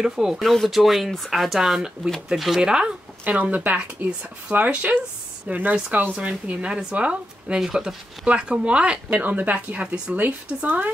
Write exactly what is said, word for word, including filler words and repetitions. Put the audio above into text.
Beautiful. And all the joins are done with the glitter, and on the back is flourishes. There are no skulls or anything in that as well. And then you've got the black and white, and on the back you have this leaf design.